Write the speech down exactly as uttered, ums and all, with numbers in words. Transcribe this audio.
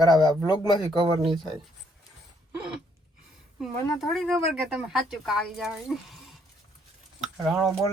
કરાવે, આ બ્લોગમાંથી કવર નહીં થાય. મને થોડી ખબર કે તમે સાચું આવી જાવ. રાણો બોલે.